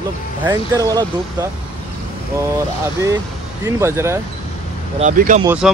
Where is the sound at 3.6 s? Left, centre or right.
Centre.